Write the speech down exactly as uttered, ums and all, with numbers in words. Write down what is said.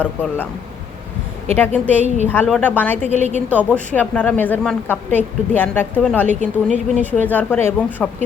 করলাম। এটা কিন্তু এই হালুয়াটা বানাইতে গেলে কিন্তু অবশ্যই আপনারা মেজারমেন্ট কাপটা একটু ধ্যান রাখতে হবে, নাহলে কিন্তু উনিশ বিনিশ হয়ে যাওয়ার পরে এবং সব।